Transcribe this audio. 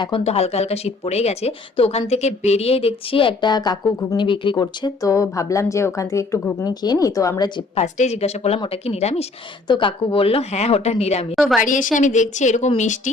এখন তো হালকা হালকা শীত পড়েই গেছে। তো ওখান থেকে বেরিয়েই দেখছি একটা কাকু ঘুগনি বিক্রি করছে। তো ভাবলাম যে ওখান থেকে একটু ঘুগনি খেয়ে নিই। তো আমরা ফার্স্টেই জিজ্ঞাসা করলাম ওটা কি নিরামিষ? তো কাকু বলল হ্যাঁ ওটা নিরামিষ। তো বাড়ি এসে আমি দেখছি এরকম মিষ্টি।